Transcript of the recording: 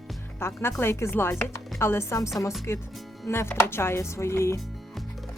Так, наклейки злазять, але сам самоскид не втрачає своєї.